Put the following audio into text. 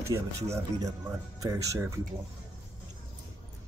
The other two, I beat up my fair share of people.